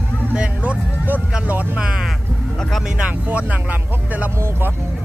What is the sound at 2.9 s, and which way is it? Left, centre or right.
Speech, centre.